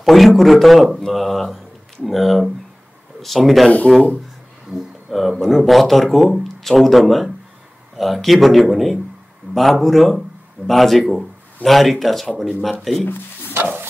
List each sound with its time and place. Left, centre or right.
0.0 s speech: centre
13.5 s music: right